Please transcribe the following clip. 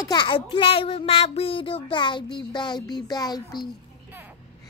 I gotta play with my little baby, baby, baby.